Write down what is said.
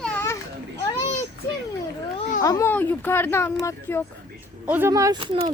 Oraya yetişemiyorum. Ama o yukarıda almak yok. O zaman şunu.